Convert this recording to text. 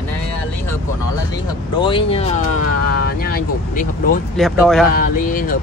Này ly hợp của nó là ly hợp đôi nha anh Vũ, ly hợp đôi. Ly hợp đôi hả? Ly hợp.